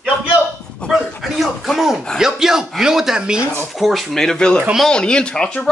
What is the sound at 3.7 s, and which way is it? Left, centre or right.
Speech, centre.